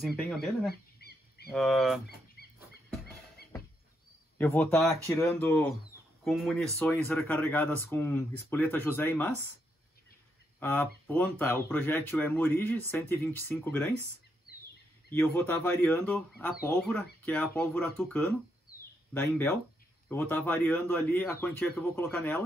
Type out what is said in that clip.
Desempenho dele, né? Eu vou estar tirando com munições recarregadas com espoleta José e Mas. A ponta, o projétil é Morige, 125 grains. E eu vou estar variando a pólvora, que é a pólvora Tucano, da Imbel. Eu vou estar variando ali a quantia que eu vou colocar nela.